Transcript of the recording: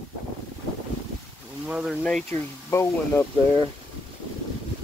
Mother Nature's bowling up there.